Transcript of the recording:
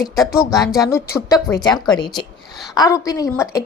તત્વો ગાંજાનું છૂટક વેચાણ કરે છે. આરોપીની હિંમત.